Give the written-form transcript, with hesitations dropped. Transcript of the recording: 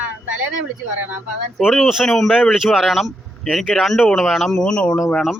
തലേന്നേ വിളിച്ച് പറയണം. അപ്പൊ അതനുസരിച്ച് ഒരു ദിവസത്തിന് മുമ്പേ വിളിച്ച് പറയണം, എനിക്ക് 2 ഊണ് വേണം, 3 ഊണ് വേണം.